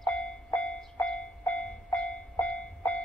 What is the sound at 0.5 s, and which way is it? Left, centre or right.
Train, left.